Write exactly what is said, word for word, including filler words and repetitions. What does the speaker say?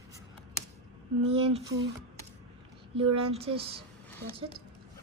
Mienfoo, Lurantis, that's it.